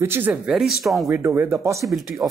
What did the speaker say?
Which is a very strong window where the possibility of